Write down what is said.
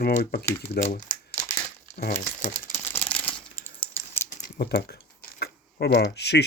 Фірмовий пакетик дали. Ага, ось так. Отак. Оба, 6.